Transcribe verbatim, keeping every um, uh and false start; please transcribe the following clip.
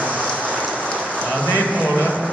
அதே போல.